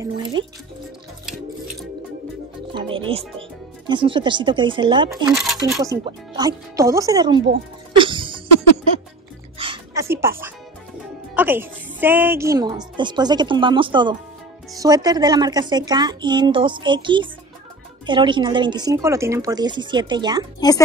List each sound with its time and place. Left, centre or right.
0.0 s a woman's voice: centre
2.7 s speech: right
5.1 s speech: centre
5.8 s a woman's voice: centre
8.0 s music: centre
9.6 s music: centre
11.3 s a woman's voice: centre